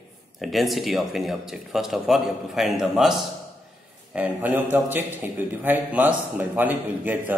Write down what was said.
the density of any object. First of all, you have to find the mass and volume of the object. If you divide mass by volume, you will get the